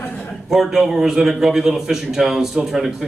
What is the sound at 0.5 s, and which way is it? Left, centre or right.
A man's voice, centre.